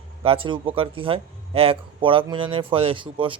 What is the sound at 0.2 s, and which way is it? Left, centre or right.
Speech, right.